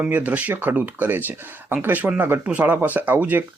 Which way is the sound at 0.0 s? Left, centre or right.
Right.